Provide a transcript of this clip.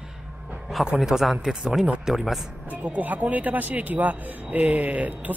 箱根登山鉄道に乗っております。ここ箱根板橋駅は、登